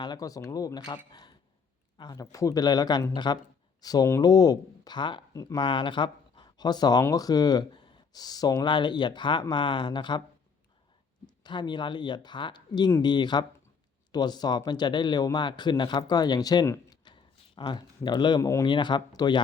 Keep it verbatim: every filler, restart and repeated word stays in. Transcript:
แล้วก็ส่งรูปนะครับ อ่าเดี๋ยวพูดไปเลยแล้วกันนะครับ ส่งรูปพระมานะครับ ข้อ สอง ก็คือ ส่งรายละเอียดพระมานะครับ ถ้ามีรายละเอียดพระยิ่งดีครับ ตรวจสอบมันจะได้เร็วมากขึ้นนะครับ ก็อย่างเช่น อ่ะเดี๋ยวเริ่มองค์นี้นะครับตัวอย่าง